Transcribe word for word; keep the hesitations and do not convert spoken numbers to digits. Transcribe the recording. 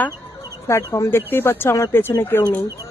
Platform দেখতেই পাচ্ছ, আমার পেছনে কেউ নেই।